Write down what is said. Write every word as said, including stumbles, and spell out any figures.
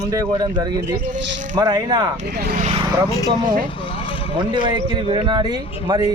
ముందే కోయడం జరిగింది. మరి అయినా ప్రభుత్వము మొండి వైఖరి విడనాడి మరి.